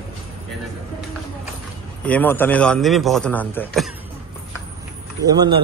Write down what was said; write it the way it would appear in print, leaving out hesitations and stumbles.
ఏమో తను ఏదో అందిని పోతున్నా అంతే. ఏమన్నారు?